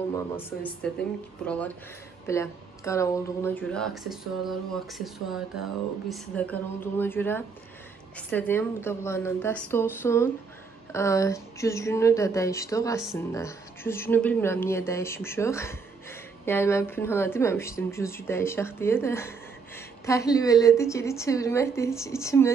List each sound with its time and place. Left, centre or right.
0.1 s speech: centre
1.4 s a sound: centre
6.0 s speech: centre